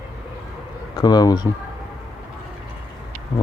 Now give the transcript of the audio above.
Kılavuzum.